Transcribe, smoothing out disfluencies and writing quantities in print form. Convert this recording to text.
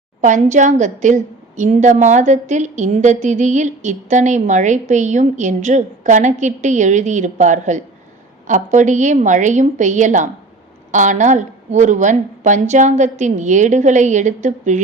பஞ்சாங்கத்தில் இந்த மாதத்தில் இந்த திதியில் இத்தனை மழை பெய்யும் என்று கணக்கிட்டு எழுதியிருப்பார்கள். அப்படியே மழையும் பெய்யலாம். ஆனால் ஒருவன் பஞ்சாங்கத்தின் ஏடுகளை எடுத்துப்.